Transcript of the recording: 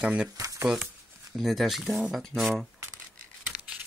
Tam nedaří dávat, no.